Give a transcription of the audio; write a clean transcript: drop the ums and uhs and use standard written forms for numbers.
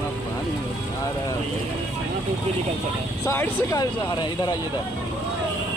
पानी आ रहा है। साइड से कहाँ से आ रहे हैं? इधर आइए, इधर।